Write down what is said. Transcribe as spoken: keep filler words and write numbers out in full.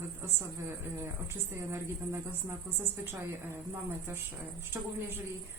Osoby o czystej energii danego znaku. Zazwyczaj mamy też, szczególnie jeżeli